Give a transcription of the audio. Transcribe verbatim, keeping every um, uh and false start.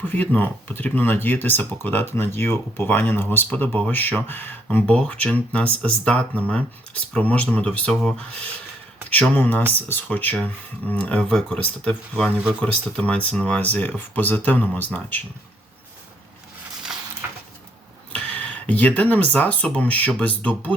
Відповідно, потрібно надіятися, покладати надію, уповання на Господа Бога, що Бог вчинить нас здатними, спроможними до всього, в чому в нас схоче використати. В плані використати мається на увазі в позитивному значенні. Єдиним засобом, щоби здобути